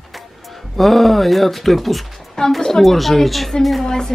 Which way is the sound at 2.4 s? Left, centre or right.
Centre.